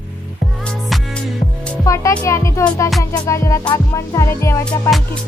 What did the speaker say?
फटाके आणि ढोलताशांच्या गजरात आगमन झाले देवाच्या पालखीचे.